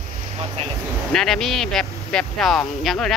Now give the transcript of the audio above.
ฮอดใส่ละสู น่าจะมีแบบสอง อย่างก็ได